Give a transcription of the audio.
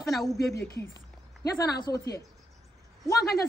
Na wobiebie keys. Nyɛ saa na so teɛ. Wanka nkyɛ.